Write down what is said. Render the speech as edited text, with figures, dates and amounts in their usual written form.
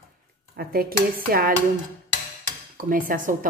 Até que esse alho comece a soltar.